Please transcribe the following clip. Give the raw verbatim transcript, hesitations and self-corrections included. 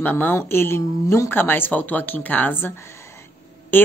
Mamão, ele nunca mais faltou aqui em casa.